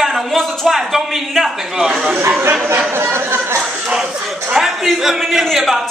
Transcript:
Once or twice don't mean nothing, Gloria. Half these women in here about